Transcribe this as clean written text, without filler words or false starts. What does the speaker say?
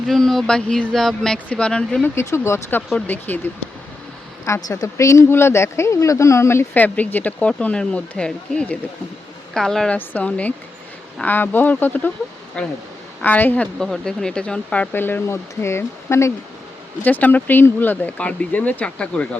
জন্য বা হিজাব ম্যাক্সি বানানোর জন্য কিছু গজ কাপড় দেখিয়ে দিব। আচ্ছা, তো প্রিন্টগুলো দেখাই। এগুলো তো নর্মালি ফ্যাব্রিক যেটা কটনের মধ্যে আর কি। এই যে দেখুন কালার আছে অনেক। বহর কতটুকু? 2.5 হাত বহর। দেখুন এটা যেমন পার্পেলের মধ্যে, মানে জাস্ট আমরা প্রিন্টগুলো দেখাই। পার ডিজাইনে চারটা করে কালার।